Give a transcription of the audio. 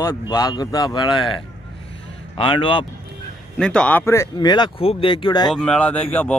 बहुत भागता फैला है हांडवा। नहीं तो आपरे मेला खूब देखियोड़ा है। खूब मेला देखिया।